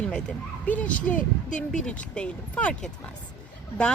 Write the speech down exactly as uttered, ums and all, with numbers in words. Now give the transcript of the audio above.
Bilmedim. Bilinçliydim, bilinçli değildim. Fark etmez. Ben